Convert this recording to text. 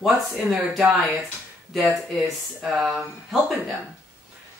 What's in their diet that is helping them.